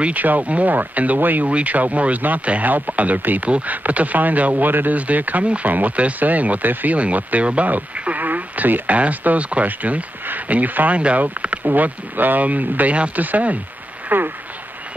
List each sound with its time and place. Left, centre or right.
0.0 s speech: right
7.4 s radio: right
8.9 s speech: right
14.0 s a sound: right